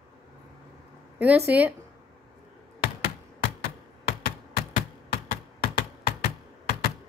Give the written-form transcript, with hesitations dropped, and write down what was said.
You're gonna see it.